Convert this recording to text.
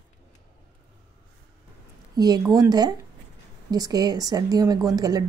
ये गोंद है जिसके सर्दियों में गोंद का लड्डू।